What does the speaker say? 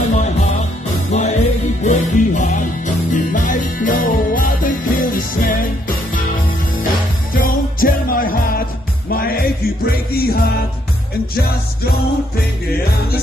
My heart, my achy breaky heart, it might blow up and kill this man. Don't tell my heart, my achy breaky heart, and just don't think it.